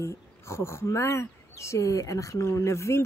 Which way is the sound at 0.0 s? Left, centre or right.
Left.